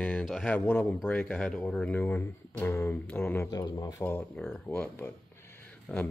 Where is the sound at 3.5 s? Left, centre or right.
Left.